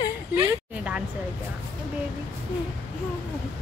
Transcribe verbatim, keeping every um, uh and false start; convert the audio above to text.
Dance കളിക്കണം baby.